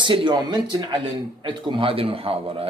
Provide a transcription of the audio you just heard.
اليوم من تنعلن عندكم هذه المحاضرة.